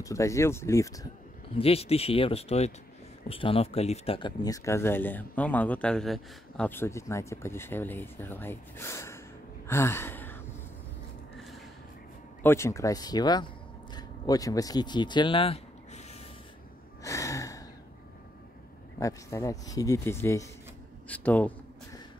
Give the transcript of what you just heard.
Туда сделать лифт. 10 тысяч евро стоит установка лифта, как мне сказали. Но могу также обсудить, найти подешевле, если желаете. Очень красиво, очень восхитительно. Вы представляете, сидите здесь, стол.